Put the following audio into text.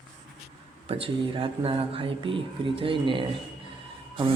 પછી રાતના ખાઈ પી ફ્રી થઈને અમે.